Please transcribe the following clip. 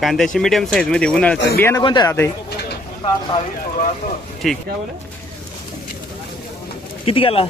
कांद्याची medium size मध्ये उन्हाळ्याचं बियाणं कोणतं आहे आता हे? ठीक. किती गेला?